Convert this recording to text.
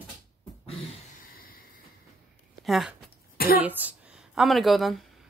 Yeah, idiots. I'm gonna go then.